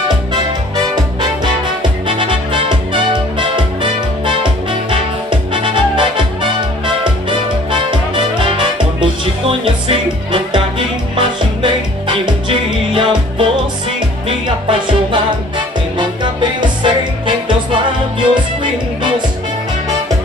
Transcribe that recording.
Quando te conheci, nunca imaginei que um dia fosse me apaixonar. E nunca pensei que em teus lábios lindos.